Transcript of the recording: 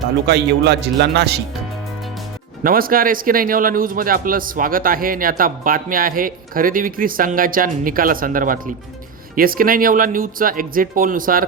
तालुका येवला, जिल्हा नाशिक. नमस्कार, SK9 Yeola न्यूजमध्ये आपलं स्वागत आहे आणि आता बातमी आहे खरेदी विक्री संघाच्या निकालासंदर्भातली. SK9 Yeola न्यूजचा exit पोलनुसार.